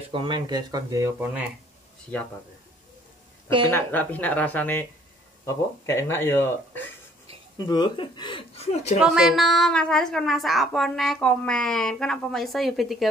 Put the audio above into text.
Komen guys, kon gawe apa neh? Siap aku. Tapi nak rasane apa? Kayak enak ya. Mbuh. Komen no, Mas Aris kon masak apa neh, komen. Kon apa mau iso ya B3.